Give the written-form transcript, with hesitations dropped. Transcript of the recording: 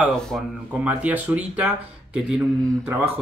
Con Matías Zurita, que tiene un trabajo